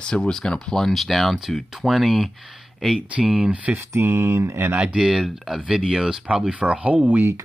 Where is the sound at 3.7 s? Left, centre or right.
Right.